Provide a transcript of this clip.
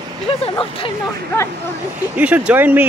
Because I long time no run already. You should join me.